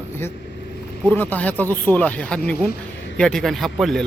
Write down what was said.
हे पूर्णतः ह्याचा जो सोल आहे हा निघून या ठिकाणी हा पडलेला.